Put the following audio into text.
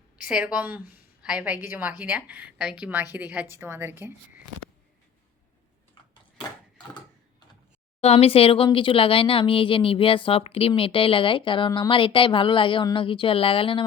সেরকম hi fi কিছু মাখি না, আমি কি মাখিয়ে দেখাচ্ছি তোমাদেরকে। তো আমি সেরকম কিছু লাগাই না, আমি এই যে Nivea soft cream এটাই লাগাই, কারণ আমার এটাই ভালো লাগে, অন্য কিছু আর লাগালে না।